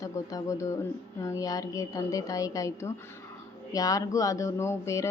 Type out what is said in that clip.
ಗೊತ್ತಾಗೋದು ಯಾರಿಗೆ? ತಂದೆ ತಾಯಿಗಾಯಿತು, ಯಾರಿಗೂ ಅದು ನೋವು ಬೇರೆ.